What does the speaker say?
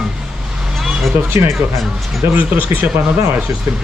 No to wcinaj, kochani. Dobrze, że troszkę się opanowałaś już z tym.